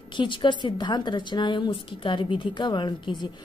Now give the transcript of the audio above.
खींचकर सिद्धांत रचना एवं उसकी कार्यविधि का वर्णन कीजिए।